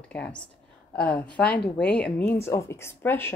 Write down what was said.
Podcast. Find a way, a means of expression.